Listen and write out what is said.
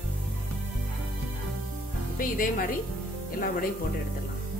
இப்போ இதே மாதிரி எல்லா வடையும் போட்டு எடுத்துடலாம்.